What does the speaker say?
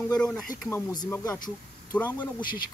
Rero na hikma mu buzima bwacu, turangwe no gushishikara.